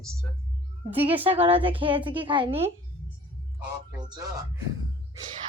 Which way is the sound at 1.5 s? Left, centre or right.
Centre.